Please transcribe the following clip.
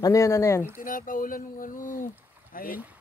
Ano yan, ano yan? Yung tinataulan ng ano. Ayun.